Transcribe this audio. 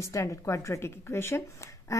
Standard quadratic equation.